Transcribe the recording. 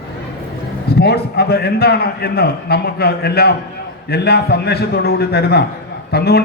Sports അത് എന്താണ് എന്ന് നമുക്ക് എല്ലാ സന്ദേശത്തോടുകൂടി തന്നുകൊണ്ട്.